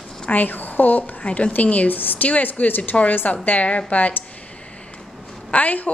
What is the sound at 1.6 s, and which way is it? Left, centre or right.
Speech, left.